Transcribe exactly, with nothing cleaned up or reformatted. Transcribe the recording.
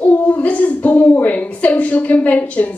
All this is boring, social conventions.